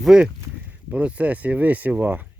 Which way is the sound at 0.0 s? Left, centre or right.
Centre.